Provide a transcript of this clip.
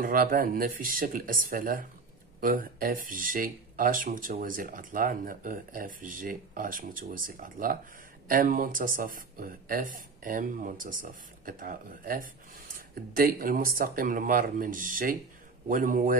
الرابع عندنا في الشكل أسفله EFGH متوازي الأضلاع، عندنا EFGH متوازي الأضلاع، M منتصف EF، M منتصف قطعة EF، D المستقيم المار من G والموازي.